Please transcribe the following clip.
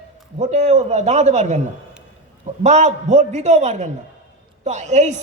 ভোটে দাঁড়াতে পারবেন না বা ভোট দিতেও পারবেন না। তো এই।